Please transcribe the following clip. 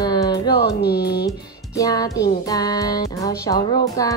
肉泥加饼干，然后小肉干。